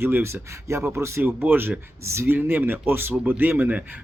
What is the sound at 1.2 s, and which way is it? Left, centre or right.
Speech, right.